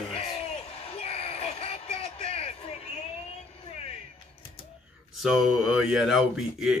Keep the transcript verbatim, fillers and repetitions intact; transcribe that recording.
Oh, wow, how about that from long range? So, uh, yeah, that would be it.